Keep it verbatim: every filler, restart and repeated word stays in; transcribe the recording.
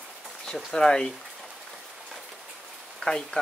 出来開花。